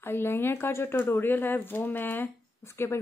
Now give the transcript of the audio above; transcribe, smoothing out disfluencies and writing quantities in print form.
Eyeliner का जो tutorial है वो मैं उसके ऊपर।